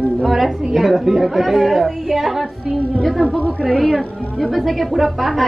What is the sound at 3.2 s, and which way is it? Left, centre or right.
Speech, left.